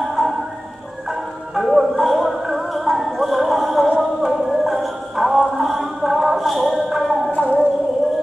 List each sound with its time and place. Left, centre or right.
0.2 s music: centre
1.5 s music: centre
7.2 s music: left